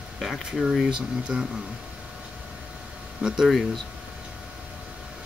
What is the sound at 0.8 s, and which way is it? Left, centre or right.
Speech, centre.